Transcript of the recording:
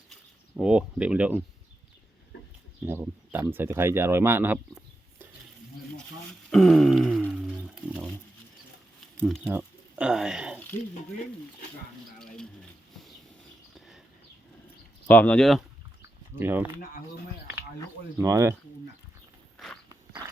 โอ้เด็กมันเร็ว นี่ครับผมตำใส่ตะไคร้จะอร่อยมากนะครับ ครับ เอ้ย พอน้อยเยอะเนอะ นี่ครับผม น้อยเลย